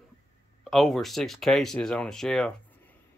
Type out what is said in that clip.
Over 6 cases on the shelf.